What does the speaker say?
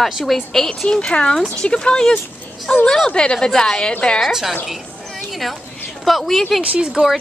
She weighs 18 pounds. She could probably use a little bit of a diet there. Chunky, you know. But we think she's gorgeous.